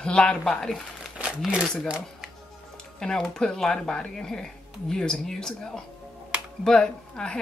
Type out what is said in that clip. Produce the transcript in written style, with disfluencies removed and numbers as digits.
Lottabody years ago. And I would put Lottabody in here years and years ago. But I